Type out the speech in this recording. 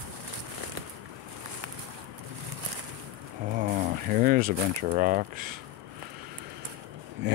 Oh, here's a bunch of rocks.